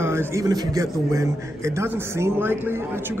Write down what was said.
Guys, even if you get the win, it doesn't seem likely that you